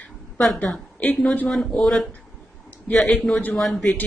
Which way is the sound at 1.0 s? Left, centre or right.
Left.